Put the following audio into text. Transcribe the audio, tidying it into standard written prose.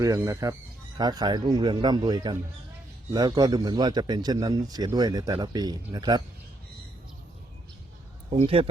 เรืองนะครับ ค้าขายรุ่งเรืองร่ำรวยกัน แล้วก็ดูเหมือนว่าจะเป็นเช่นนั้นเสียด้วยในแต่ละปีนะครับ องค์เทพ